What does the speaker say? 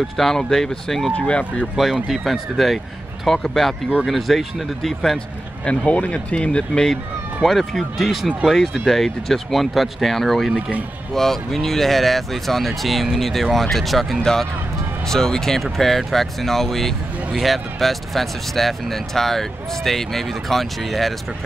Coach Donald Davis singled you out for your play on defense today. Talk about the organization of the defense and holding a team that made quite a few decent plays today to just one touchdown early in the game. Well, we knew they had athletes on their team. We knew they wanted to chuck and duck. So we came prepared, practicing all week. We have the best defensive staff in the entire state, maybe the country. They had us prepared.